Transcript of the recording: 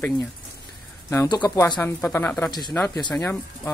Nah, untuk kepuasan peternak tradisional biasanya